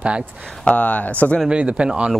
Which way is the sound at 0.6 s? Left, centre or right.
Left.